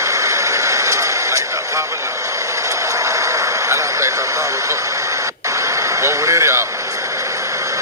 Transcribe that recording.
Ay taataabana. Ana hadda ay taataabato. Waa wareeri ah.